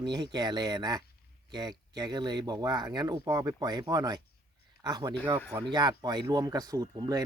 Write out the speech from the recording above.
นี้ให้แกเลยนะ แกก็เลยบอกว่างั้นโอปอไปปล่อยให้พ่อหน่อย อ่ะวันนี้ก็ขออนุญาตปล่อยรวมกับสูตรผมเลย